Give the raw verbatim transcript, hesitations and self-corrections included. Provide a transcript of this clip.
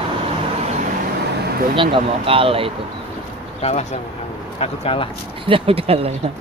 Golnya nggak mau kalah itu. Kalah sama kamu. Takut kalah. Takut kalah ya.